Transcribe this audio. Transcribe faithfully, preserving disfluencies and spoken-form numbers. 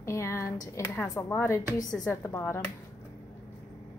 And it has a lot of juices at the bottom.